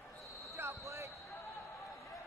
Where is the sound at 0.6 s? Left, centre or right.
Right.